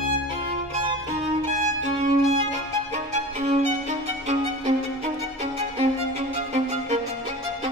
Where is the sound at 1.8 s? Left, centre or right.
Centre.